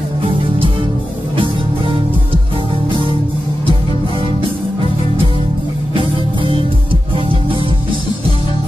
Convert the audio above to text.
(no speech)